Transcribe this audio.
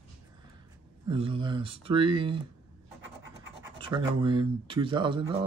There's the last three. Trying to win $2,000.